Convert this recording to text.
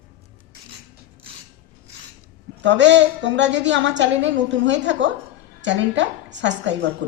তবে তোমরা যদি আমার চ্যানেলে নতুন হয়ে থাকো, চ্যানেলটা সাবস্ক্রাইবার করে।